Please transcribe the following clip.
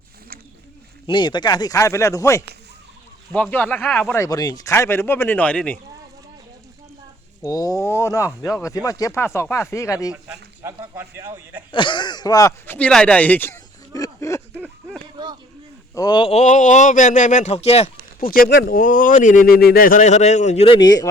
นี่ตะกร้าที่ขายไปแล้ว ห้วย บอกยอดราคาบ่ได้บ่นี่ ขายไปบ่แม่นน้อยๆ เด้นี่ โอ้ เนาะ เดี๋ยวก็สิมาเก็บภาศอกภาษีกันอีก ฉันพักก่อนสิเอาอีกนะ ว่ามีรายได้อีก โอ้ โอ้ โอ้ แม่น แม่น แม่น เฒ่าแก่ผู้เก็บเงิน โอ้ นี่ นี่ นี่ ได้เท่าใด เท่าใด อยู่ในนี้